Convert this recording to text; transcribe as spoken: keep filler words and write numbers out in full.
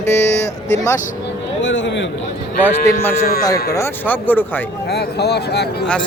তিন মাস ওই রকমই হবে। বয়স তিন মাসের মতো টার্গেট করা। সব গরু খায়। হ্যাঁ, খাওয়া এক।